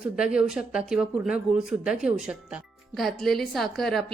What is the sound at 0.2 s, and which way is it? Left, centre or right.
A woman's voice, centre.